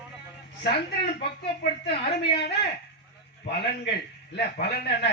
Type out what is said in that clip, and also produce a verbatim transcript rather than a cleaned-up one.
சந்திரன் பக்குவப்படுத்த அருமையான பலன்கள். இல்ல, பலன் என்ன?